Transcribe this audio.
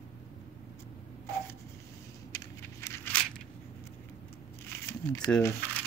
It's a